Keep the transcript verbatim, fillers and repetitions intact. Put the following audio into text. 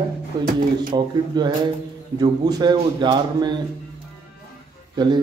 तो ये सॉकेट जो है, जो बुश है वो जार में चले।